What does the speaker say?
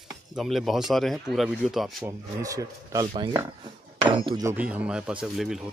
गमले बहुत सारे हैं, पूरा वीडियो तो आपको हम नहीं शेयर डाल पाएंगे, परंतु जो भी हमारे पास अवेलेबल हो।